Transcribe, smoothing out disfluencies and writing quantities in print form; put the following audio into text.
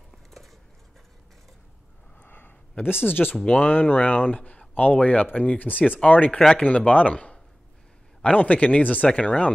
Now this is just one round all the way up, and you can see it's already cracking in the bottom. I don't think it needs a second round.